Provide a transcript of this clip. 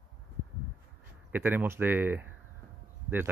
Que tenemos desde.